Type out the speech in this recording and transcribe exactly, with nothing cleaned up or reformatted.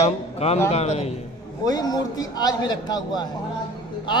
काम, काम का नहीं है। वही मूर्ति आज भी रखा हुआ है।